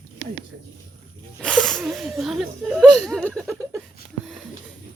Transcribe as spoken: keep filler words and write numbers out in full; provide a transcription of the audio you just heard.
ভালো।